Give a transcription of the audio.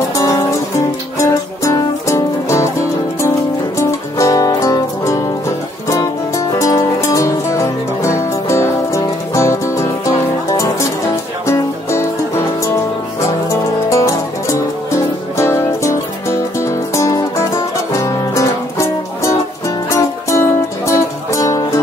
(no speech)